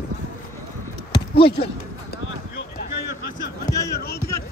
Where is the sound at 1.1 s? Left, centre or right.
Centre.